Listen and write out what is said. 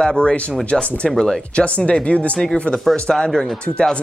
Collaboration with Justin Timberlake. Justin debuted the sneaker for the first time during the 2000.